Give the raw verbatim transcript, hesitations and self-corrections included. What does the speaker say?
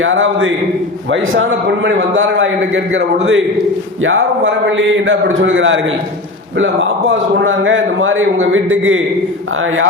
யாராவது வயசான பெண்மணி வந்தார்களா என்று கேட்கிற பொழுது யாரும் வரவில்லை என்று அப்படி சொல்கிறார்கள். இல்லை, பாப்பா சொன்னாங்க, இந்த மாதிரி உங்க வீட்டுக்கு.